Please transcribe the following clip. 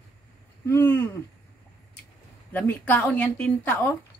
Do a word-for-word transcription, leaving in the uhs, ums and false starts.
Hmm. Lami kaon yan tinta oh.